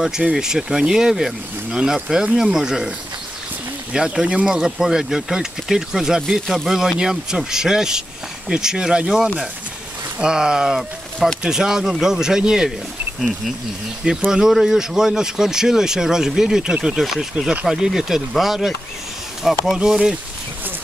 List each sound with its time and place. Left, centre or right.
0.3 s speech: centre
3.9 s speech: centre
14.3 s speech: centre